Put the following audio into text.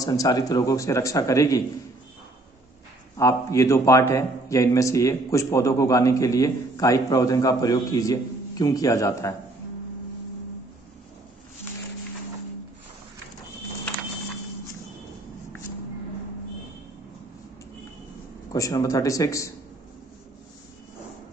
संचारित रोगों से रक्षा करेगी। आप ये दो पार्ट है या इनमें से ये कुछ पौधों को उगाने के लिए कायिक प्रवर्धन का प्रयोग कीजिए, क्यों किया जाता है? Question number 36।